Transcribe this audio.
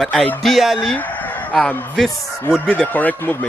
But ideally, this would be the correct movement.